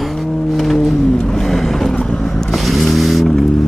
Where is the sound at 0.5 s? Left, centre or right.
Centre.